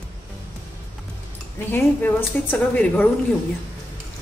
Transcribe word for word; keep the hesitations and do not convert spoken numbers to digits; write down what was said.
आणि हे व्यवस्थित सगळं विरघळून घेऊया.